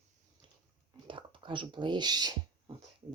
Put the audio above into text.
Так, покажу ближче. От.